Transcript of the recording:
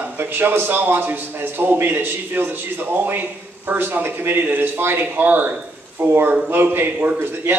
But Kshama Sawant has told me that she feels that she's the only person on the committee that is fighting hard for low-paid workers. That yes,